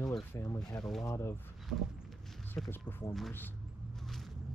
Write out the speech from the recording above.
Miller family had a lot of circus performers.